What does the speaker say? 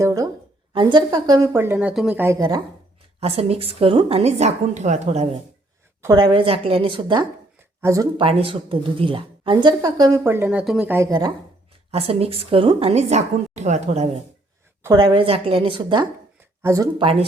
तेवढं. आणि जर का कमी पडलं ना, तुम्ही काय करा, असं मिक्स करून आणि झाकून ठेवा थोडा वेळ. थोडा वेळ झाकल्याने सुद्धा अजून पाणी सुटतं दुधीला. आणि जर का कमी पडलं ना, तुम्ही काय करा, असं मिक्स करून आणि झाकून ठेवा थोडा वेळ. थोडा वेळ झाकल्याने सुद्धा अजून पाणी.